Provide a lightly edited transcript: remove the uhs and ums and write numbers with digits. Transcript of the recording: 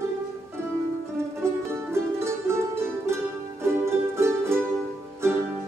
(no speech)